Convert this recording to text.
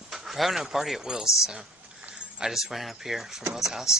We're having a party at Will's, so I just ran up here from Will's house.